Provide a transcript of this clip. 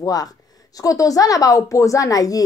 Siko toza na baopposant na ye.